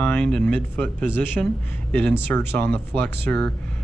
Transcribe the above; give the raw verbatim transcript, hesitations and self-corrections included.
Hind and midfoot position. It inserts on the flexor.